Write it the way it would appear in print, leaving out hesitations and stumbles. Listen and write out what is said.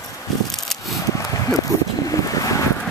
That poor cutie.